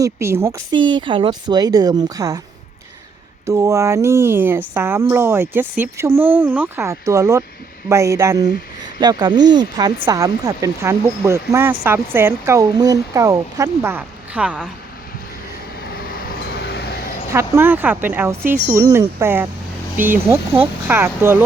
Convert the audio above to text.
ปี64ค่ะ รถสวยเดิมค่ะ ตัวนี้370ชั่วโมงเนาะค่ะ ตัวรถใบดัน แล้วก็มีผาน3ค่ะ เป็นผานบุกเบิกมา399,000 บาทค่ะ ถัดมาค่ะเป็น LC 018 ปี66ค่ะ ตัวรถ